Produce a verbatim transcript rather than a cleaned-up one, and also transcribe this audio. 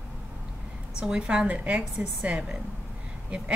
So we find that x is seven. If